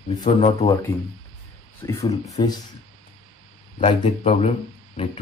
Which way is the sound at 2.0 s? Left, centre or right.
Centre.